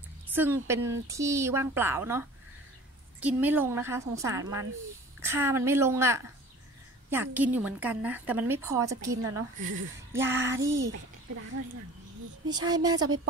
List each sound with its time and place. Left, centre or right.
0.3 s a woman's voice: centre
9.2 s speech: right
10.1 s speech: centre
12.4 s speech: centre
13.0 s speech: right